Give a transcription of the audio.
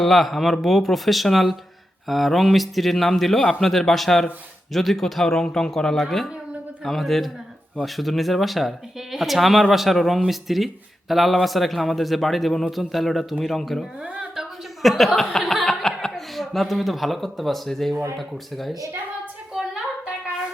আল্লাহ, আমার বউ প্রফেশনাল রং মিস্ত্রির নাম দিল। আপনাদের বাসার যদি কোথাও রং টং করা লাগে, আমাদের শুধু নিজের বাসার? আচ্ছা, আমার বাসারও রং মিস্ত্রি। তাহলে আল্লাহ বাসা রাখলে আমাদের যে বাড়ি দেবো নতুন, তাহলে ওটা তুমি রং করো। না, তুমি তো ভালো করতে পারছো। এই যে এই ওয়ালটা করছে গাইস। এটা হচ্ছে করলাম তার কারণ।